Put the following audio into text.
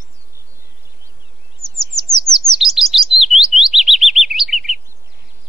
(no speech)